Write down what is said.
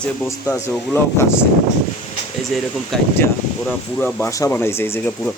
যে বস্তা আছে ওগুলাও কাটছে। এই যে এরকম কাইটটা ওরা পুরো বাসা বানাইছে এই জায়গায় পুরো।